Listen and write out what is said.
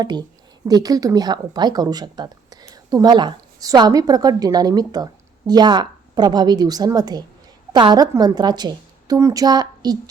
देखील तुम्ही हा उपाय करू शकतात. तुम्हाला स्वामी प्रकट दिनानिमित्त या प्रभावी दिवसांमध्ये तारक मंत्राचे तुमच्या.